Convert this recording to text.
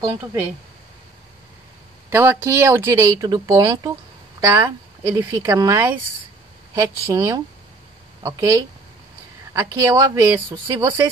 Ponto V. Então, aqui é o direito do ponto, tá? Ele fica mais retinho, ok? Aqui é o avesso. Se vocês